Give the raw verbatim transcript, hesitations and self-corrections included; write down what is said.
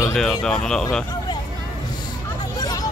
Down a little bit.